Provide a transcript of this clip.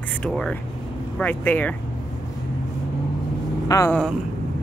Store right there.